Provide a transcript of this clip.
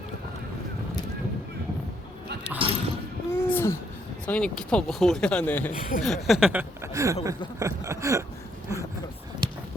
성인이 키퍼 뭐 오래 하네.